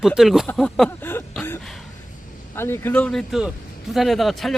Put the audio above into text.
붙들고. 아니 글로벌히트 부산에다가.